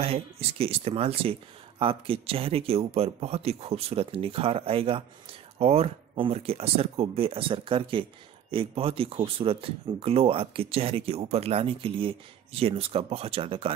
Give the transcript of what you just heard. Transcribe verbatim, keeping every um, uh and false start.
है। इसके इस्तेमाल से आपके चेहरे के ऊपर बहुत ही खूबसूरत निखार आएगा और उम्र के असर को बेअसर करके एक बहुत ही खूबसूरत ग्लो आपके चेहरे के ऊपर लाने के लिए ये नुस्खा बहुत ज़्यादा कारगर।